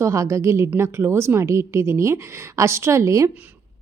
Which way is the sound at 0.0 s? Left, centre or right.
Right.